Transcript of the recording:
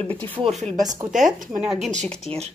البيتيفور في البسكوتات ما نعجنش كتير.